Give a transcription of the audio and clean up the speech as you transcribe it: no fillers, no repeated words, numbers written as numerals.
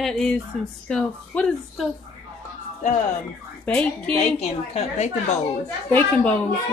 That is some stuff. What is stuff? Bacon. Bacon bowls. Bacon bowls.